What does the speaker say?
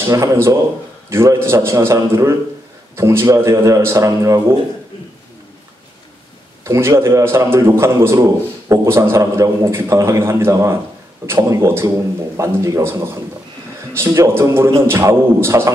하면서 뉴라이트 자칭한 사람들을 동지가 되어야 할 사람이라고, 동지가 되어야 할 사람들을 욕하는 것으로 먹고 사는 사람들이라고 뭐 비판을 하긴 합니다만, 저는 이거 어떻게 보면 뭐 맞는 얘기라고 생각합니다. 심지어 어떤 분은 좌우 사상